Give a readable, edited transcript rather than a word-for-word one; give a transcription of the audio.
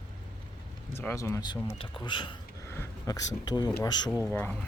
Зразу на цьому також акцентую вашу увагу.